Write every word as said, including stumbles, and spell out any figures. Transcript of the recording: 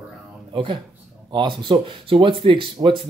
Around. Okay. So. Awesome. So so what's the what's